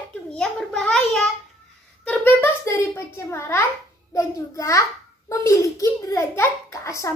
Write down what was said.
Kimia berbahaya, terbebas dari pencemaran, dan juga memiliki derajat keasaman.